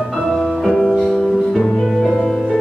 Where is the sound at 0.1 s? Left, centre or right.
Centre.